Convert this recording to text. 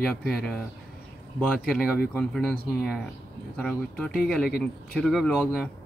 या फिर बात करने का भी कॉन्फिडेंस नहीं है, इस तरह कुछ, तो ठीक है। लेकिन शुरू के व्लॉग्स हैं।